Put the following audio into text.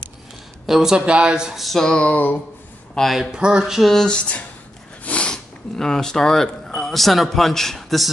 Hey, what's up, guys? So I purchased Starrett Centerpunch. This